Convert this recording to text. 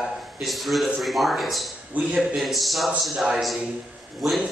Is through the free markets. We have been subsidizing wind